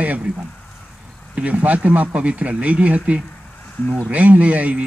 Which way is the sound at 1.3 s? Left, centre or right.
Right.